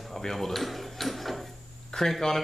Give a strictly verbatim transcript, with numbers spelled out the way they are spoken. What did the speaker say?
I'll be able to crank on it.